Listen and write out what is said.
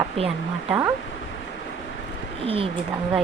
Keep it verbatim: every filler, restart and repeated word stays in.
Happy అనమాట. ఈ విధంగా.